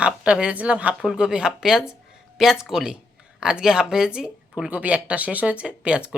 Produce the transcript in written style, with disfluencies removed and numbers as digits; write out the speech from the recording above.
হাফটা ভেজেছিলাম, হাফ ফুলকপি হাফ পেঁয়াজ, পেঁয়াজ কলি। আজকে হাফ ভেজেছি, ফুলকপি একটা শেষ হয়েছে, পেঁয়াজ কলি।